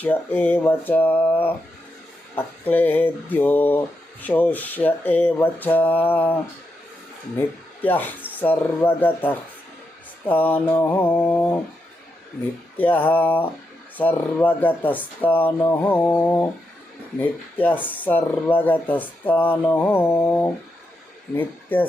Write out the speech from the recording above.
ఏవ చ అక్లేద్యో శోష్య ఏవ చ నిత్యః సర్వగతః స్థాణుః నిత్యః సర్వగతస్థాణుః నిత్యః సర్వగతస్థాణుః నిత్య.